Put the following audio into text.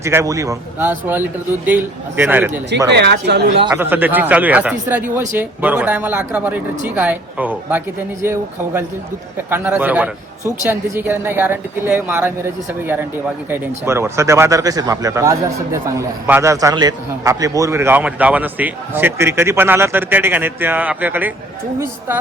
काय बोली मग? 16 लिटर दूध देईल असं देणार आहेत. सांगितलेलं आहे. ठीक आहे, आज चालूला. आता सध्या चीक चालू आहे आता. आज तिसरा दिवस आहे. दोघं टायमाला 11-12 लिटर चीक आहे. हो हो बाकी त्यांनी जे खाऊ घालतील दूध काढणारच आहे. सुख शांतीची त्यांना गॅरंटी दिली आहे, मारा मिराची सगळी गॅरंटी आहे, बाकी काही टेन्शन. बरोबर. सध्या बाजार कसे आहेत मग आपले आता? बाजार सध्या चांगले आहे. बाजार चांगले आहेत. आपले बोरवीर गावामध्ये दावा नसते. शेतकरी कधी पण आला तर त्या ठिकाणी आपल्याकडे 24 तास.